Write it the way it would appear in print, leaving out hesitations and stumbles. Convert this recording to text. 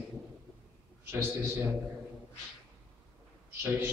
66.